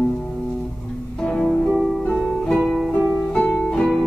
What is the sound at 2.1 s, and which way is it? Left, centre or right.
Music, centre.